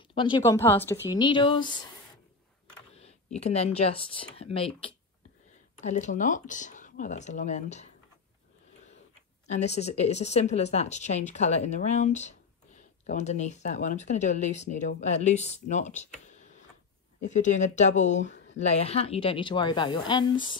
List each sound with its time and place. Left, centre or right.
0.1 s speech: centre
3.3 s speech: left
9.5 s speech: left
17.2 s speech: left